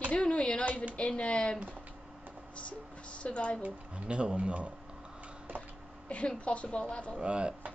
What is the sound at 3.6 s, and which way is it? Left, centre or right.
Speech, right.